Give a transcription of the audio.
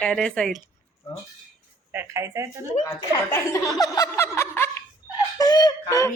काय रे साहिल, काय खायचं आहे तुला?